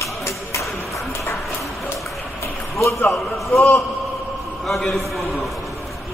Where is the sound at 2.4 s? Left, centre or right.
Left.